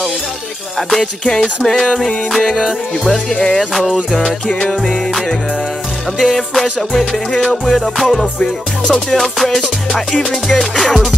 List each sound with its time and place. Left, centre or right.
0.7 s music: centre
3.3 s music: centre
3.5 s music: centre
6.3 s music: centre